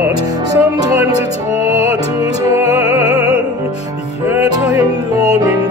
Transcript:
Sometimes it's hard to tell, yet I am longing.